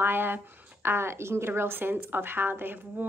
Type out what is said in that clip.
You can get a real sense of how they have worn.